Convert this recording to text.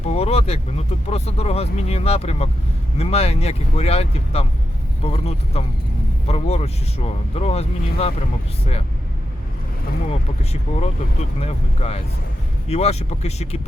Поворот, якби, ну тут просто дорога змінює напрямок, немає ніяких варіантів там повернути там праворуч чи що. Дорога змінює напрямок, все. Тому показчик повороту тут не вмикається. І ваші показчики.